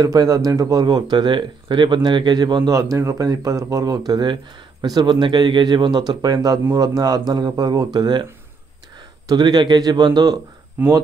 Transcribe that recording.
ರೂಪಾಯಿಂದ 18 ರೂಪಾಯಿವರೆಗೂ ಹೋಗ್ತದೆ. ಕರಿ ಬದನೆಕಾಯಿ ಕೆಜಿ ಬಂದು 18 ರೂಪಾಯಿಂದ 20 ರೂಪಾಯಿವರೆಗೂ ಹೋಗ್ತದೆ. ಮೈಸೂರು ಬದನೆಕಾಯಿ ಕೆಜಿ ಬಂದು 10 ರೂಪಾಯಿಂದ 13, 14 ರೂಪಾಯಿವರೆಗೂ ಹೋಗ್ತದೆ. ತೊಗರಿಕಾಯಿ ಕೆಜಿ ಬಂದು 30.